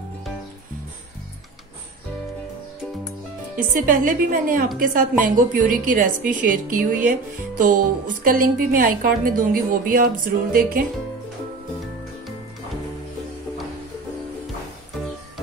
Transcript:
इससे पहले भी मैंने आपके साथ मैंगो प्यूरी की रेसिपी शेयर की हुई है, तो उसका लिंक भी मैं I card में दूंगी, वो भी आप ज़रूर देखें।